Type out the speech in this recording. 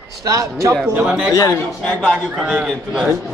Csapó! Ja, majd megvágjuk a végén, tudod.